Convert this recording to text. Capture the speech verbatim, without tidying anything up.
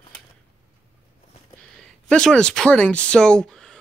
This one is printing, so.